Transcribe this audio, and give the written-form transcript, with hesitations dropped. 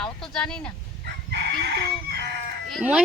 তাও তো জানি না, কিন্তু।